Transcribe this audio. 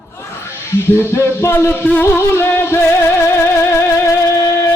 দে দে পাল তুলে দে।